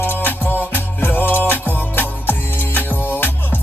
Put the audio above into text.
Loco, loco contigo.